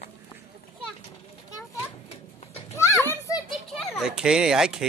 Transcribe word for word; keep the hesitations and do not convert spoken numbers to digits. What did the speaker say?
ए खेइ है खेइ।